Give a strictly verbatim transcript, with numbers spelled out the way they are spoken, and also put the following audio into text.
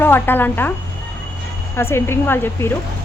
పట్టాలంట ఆ సెంటరింగ్ వాళ్ళు చెప్పారు.